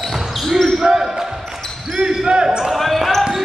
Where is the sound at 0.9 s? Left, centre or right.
Centre.